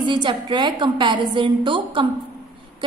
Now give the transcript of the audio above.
Easy chapter ہے، comparison to.